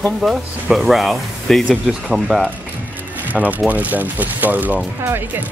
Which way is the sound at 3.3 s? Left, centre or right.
Right.